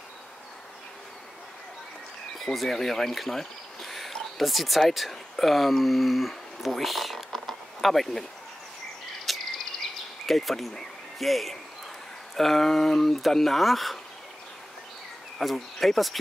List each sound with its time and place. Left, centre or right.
2.3 s speech: centre
9.3 s cricket: centre
10.2 s speech: centre
15.3 s speech: centre